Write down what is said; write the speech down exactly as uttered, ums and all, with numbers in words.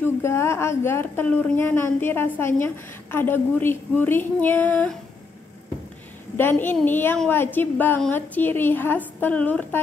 Juga agar telurnya nanti rasanya ada gurih-gurihnya. Dan ini yang wajib banget ciri khas telur.